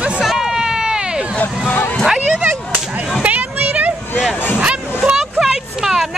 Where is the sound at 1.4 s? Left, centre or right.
Left.